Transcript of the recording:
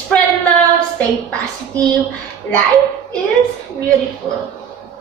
Spread love, stay positive. Life is beautiful.